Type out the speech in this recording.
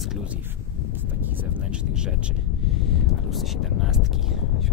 Exclusive z takich zewnętrznych rzeczy. Alusy 17.